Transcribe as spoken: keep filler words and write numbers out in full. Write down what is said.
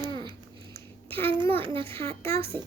ทั้งหมดนะคะ